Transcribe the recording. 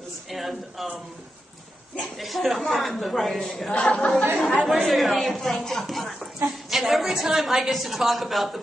And I wasn't paying attention. And every time I get to talk about the